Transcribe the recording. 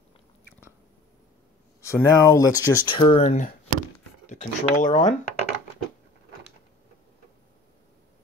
So now let's just turn the controller on.